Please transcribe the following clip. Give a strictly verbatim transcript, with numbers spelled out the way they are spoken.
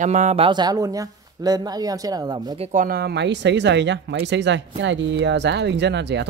Em báo giá luôn nhá. Lên mã cho em sẽ là giảm cái con máy sấy giày nhá, máy sấy giày. Cái này thì giá bình dân là rẻ thôi.